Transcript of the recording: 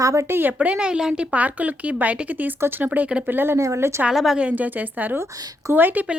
కాబట్టి ఎప్పుడైనా ఇలాంటి పార్కులకి బయటికి తీసుకొచ్చినప్పుడు ఇక్కడ పిల్లలు అనేవాళ్ళు చాలా బాగా ఎంజాయ్ చేస్తారు. కువైటీ పిల్లలు.